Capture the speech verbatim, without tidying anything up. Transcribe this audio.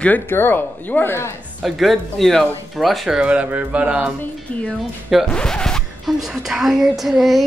Good girl. You are yes. a good, you know, brusher or whatever, but um. Thank you. Yeah. I'm so tired today.